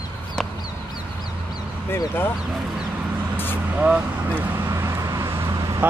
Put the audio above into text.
नहीं बेटा। नहीं।